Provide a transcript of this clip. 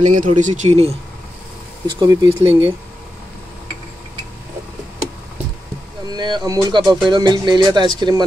लेंगे थोड़ी सी चीनी, इसको भी पीस लेंगे। हमने अमूल का बफेलो मिल्क ले लिया था आइसक्रीम।